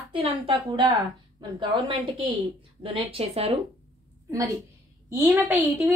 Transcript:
ఆస్తినంతా కూడా మరి గవర్నమెంట్కి డొనేట్ చేశారు. మరి ఈమెపై ఇటీవల